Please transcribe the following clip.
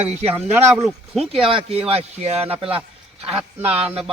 વિશે સમજણ પેલું શું કહેવાય કેવા છે અને પેલા હાથના અને.